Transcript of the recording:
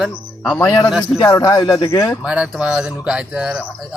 আর মাইয়াটা যদি পিটার ওঠা ওইলা দেখে। মায়েরা তোমার আছে নুকা আইতে।